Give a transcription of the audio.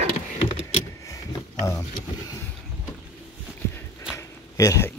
It